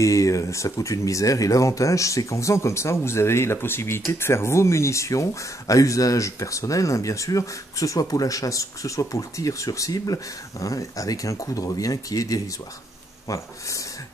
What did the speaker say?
Et ça coûte une misère. Et l'avantage, c'est qu'en faisant comme ça, vous avez la possibilité de faire vos munitions à usage personnel, hein, bien sûr, que ce soit pour la chasse, que ce soit pour le tir sur cible, hein, avec un coût de revient qui est dérisoire. Voilà.